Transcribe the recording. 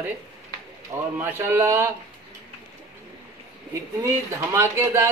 और माशाल्लाह इतनी धमाकेदार।